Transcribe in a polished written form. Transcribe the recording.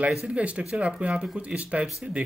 Glycine का structure आपको यहाँ पे कुछ इस टाइप से।